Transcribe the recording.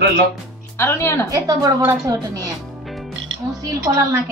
आरो नहीं ना। एत बड़ बड़ा छोट नहीं है। वो सील खोलल ना।